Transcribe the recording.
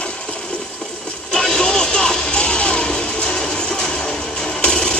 Time's almost up!